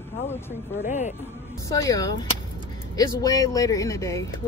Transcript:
Dollar Tree for that. So y'all, it's way later in the day.